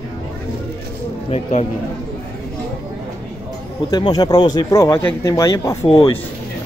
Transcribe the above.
Como é que tá aqui? Vou ter que mostrar pra vocês provar que aqui tem bainha pra foice.